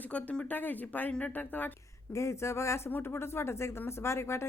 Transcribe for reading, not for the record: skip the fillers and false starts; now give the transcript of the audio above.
कोथिंबीर टाकायची, पाणी न टाकता वाट घ्यायचं. बघा, असं मोठं मोठंच वाटायचं, एकदम असं बारीक वाटायचं.